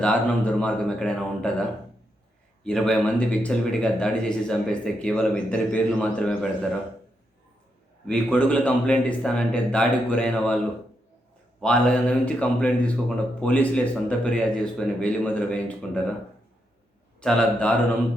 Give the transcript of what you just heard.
దారుణం, దుర్మార్గం ఎక్కడైనా ఉంటుందా? 20 మంది విచ్చలవిడిగా దాడి చేసి చంపేస్తే కేవలం ఇద్దరి పేర్లు మాత్రమే పెడతారా? మీ కొడుకులు కంప్లైంట్ ఇస్తానంటే దాడికి గురైన వాళ్ళు వాళ్ళ నుంచి కంప్లైంట్ తీసుకోకుండా పోలీసులే సొంత ఫిర్యాదు చేసుకొని వేలిముద్ర వేయించుకుంటారా? చాలా దారుణం.